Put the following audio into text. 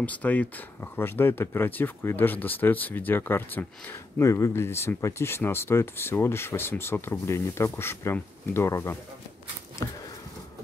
Стоит, охлаждает оперативку и даже достается видеокарте. Ну и выглядит симпатично, а стоит всего лишь 800 рублей. Не так уж прям дорого.